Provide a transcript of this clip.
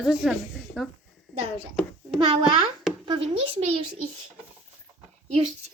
Zaczynamy. No. Dobrze. Mała, powinniśmy już iść. Już.